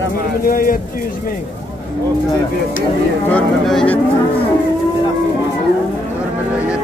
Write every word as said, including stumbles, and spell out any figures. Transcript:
to'rt million yetti yuz ming. to'rt million yetti yuz. to'rt million.